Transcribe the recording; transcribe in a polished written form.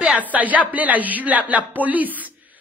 À ça, j'ai appelé la police.